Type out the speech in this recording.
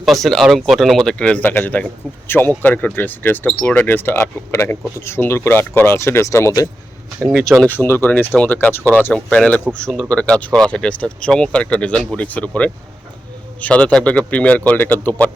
পাচ্ছেন আরং কটনের মধ্যে একটা ড্রেস দেখা যায়। দেখেন খুব চমৎকার একটা ড্রেস। ড্রেসটা পুরোটা ড্রেসটা আর্ট দেখেন কত সুন্দর করে আর্ট করা আছে ড্রেসটার মধ্যে। নিচে অনেক সুন্দর করে নিচটার মধ্যে কাজ করা আছে এবং প্যানেলে খুব সুন্দর করে কাজ করা আছে। ড্রেসটা চমৎকার একটা ডিজাইন বুটিক্সের উপরে। সাথে থাকবে একটা প্রিমিয়ার কোয়ালিটি একটা দোপাট্টা।